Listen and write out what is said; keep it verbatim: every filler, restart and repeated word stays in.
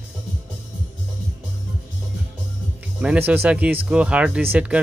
मैंने सोचा कि इसको हार्ड रीसेट कर।